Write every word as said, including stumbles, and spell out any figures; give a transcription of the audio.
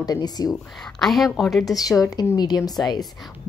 An issue. I have ordered this shirt in medium size.